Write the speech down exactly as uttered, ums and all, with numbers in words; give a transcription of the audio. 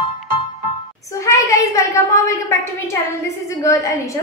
So hi guys, welcome or welcome back to my channel. This is your girl Alisha.